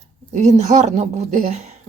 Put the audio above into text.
Він гарно буде.